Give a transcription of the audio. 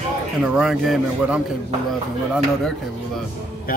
In the run game and what I'm capable of and what I know they're capable of.